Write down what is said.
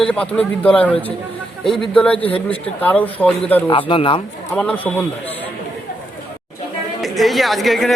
যে প্রাথমিক বিদ্যালয় হয়েছে, এই বিদ্যালয়ে যে হেডমিস্ট্রেস তারও সহযোগিতা রয়েছে। আপনার নাম? আমার নাম শোভন দাস। এই যে আজকে এখানে।